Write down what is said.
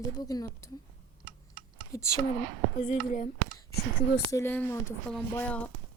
Bugün attım. Yetişemedim. Özür dilerim. Çünkü gösterilerim vardı falan bayağı.